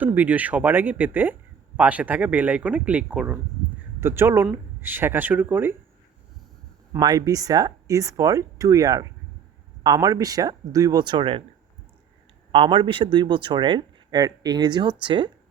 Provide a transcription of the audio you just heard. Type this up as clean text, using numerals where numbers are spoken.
Video সবার আগে পেতে পাশে থাকা বেল আইকনে ক্লিক করুন। তো চলুন শেখা শুরু করি। My visa is for 2 year. আমার ভিসা 2 বছরের। আমার ভিসা 2 বছরের এর ইংরেজি হচ্ছে।